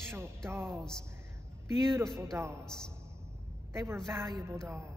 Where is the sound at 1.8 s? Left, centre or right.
Centre.